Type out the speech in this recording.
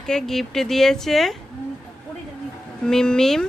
Gift দিয়েছে মিম।